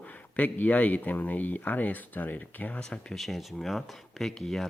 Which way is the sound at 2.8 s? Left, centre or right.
Centre.